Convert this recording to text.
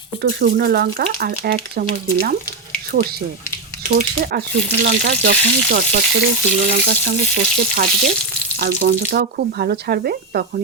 দুটো শুকনো লঙ্কা আর 1 চামচ দিলাম সর্ষে। সর্ষে আর শুকনো লঙ্কা যখনই চটপট করে শুকনো লঙ্কার সঙ্গে সর্ষে ফাটবে আর গন্ধটাও খুব ভালো ছাড়বে, তখনই।